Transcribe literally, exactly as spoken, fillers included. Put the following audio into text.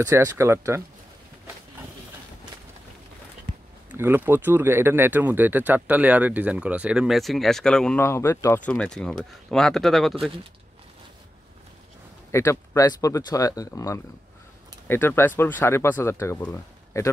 হচ্ছে অ্যাশ কালারটা, এগুলো প্রচুর, এটা নেটের মধ্যে, এটা চারটা লেয়ারের ডিজাইন করা আছে। এটা matching ash colour অন্য হবে, টপসও ম্যাচিং হবে। তোমার হাতেরটা দেখো তো দেখি। এটা প্রাইস পড়বে ছয়, মানে এটার প্রাইস পড়বে সাড়ে পাঁচ হাজার টাকা পড়বে। এটা।